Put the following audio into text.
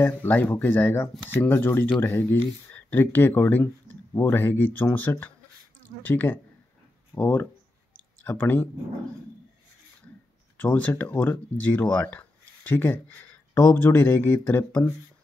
Live होके जाएगा। Single जोड़ी जो रहेगी ट्रिक के अकॉर्डिंग वो रहेगी 64, ठीक है, और अपनी 64 और 08, ठीक है। टॉप जोड़ी रहेगी 53।